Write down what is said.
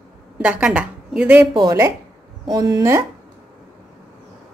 ഇതാ കണ്ട, ഇതേപോലെ ഒന്ന്.